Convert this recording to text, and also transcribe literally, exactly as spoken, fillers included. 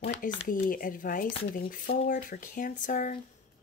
What is the advice moving forward for Cancer?